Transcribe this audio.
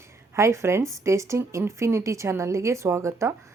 Hi friends, tasting infinity ಚಾನಲ್ಲಿಗೆ ಸ್ವಾಗತ.